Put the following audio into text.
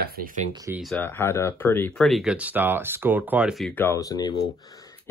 Definitely think he's had a pretty good start, scored quite a few goals, and he will